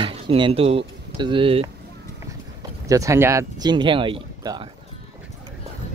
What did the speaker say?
一年度就参加今天而已，对吧？